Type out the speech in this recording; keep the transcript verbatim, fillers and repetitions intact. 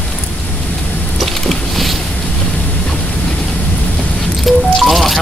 Oh,